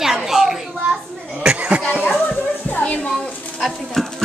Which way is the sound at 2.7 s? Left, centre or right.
Left.